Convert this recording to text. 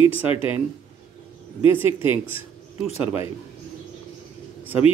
Certain basic things to survive. सभी।